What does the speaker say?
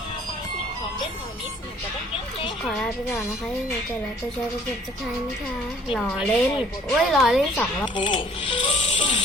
ขอลาไปก่อนนะคะอย่าลืมกดไลค์กดแชร์กด subscribe นะคะรอเล่นโอ้ยรอเล่นสองรอบ